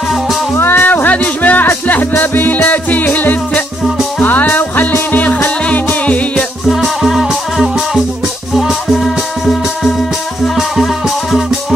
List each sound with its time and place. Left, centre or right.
0.6 s music: left
6.7 s music: centre